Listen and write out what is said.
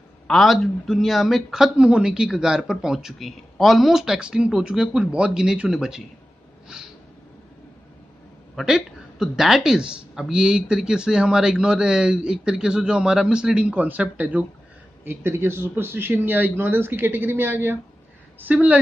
आज दुनिया में खत्म होने की कगार पर पहुंच चुके हैं, ऑलमोस्ट एक्सटिंक्ट हो चुके हैं, कुछ बहुत गिने चुने बचे हैं। Got it? तो that is, अब ये एक तरीके से हमारा इग्नोर, एक तरीके से जो हमारा मिसलीडिंग कॉन्सेप्ट है, जो एक तरीके से सुपरस्टिशन या इग्नोरेंस की कैटेगरी में आ गया। सिमिलर।